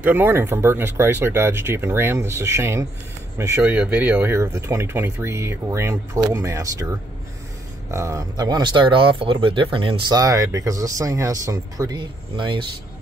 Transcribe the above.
Good morning from Burtness Chrysler, Dodge, Jeep, and Ram. This is Shane. I'm going to show you a video here of the 2023 Ram ProMaster. I want to start off a little bit different inside because this thing has some pretty nice